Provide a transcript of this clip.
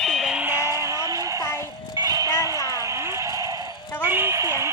สีแดงๆแล้วก็มีไฟ ด้านหลัง แล้วก็มีเสียง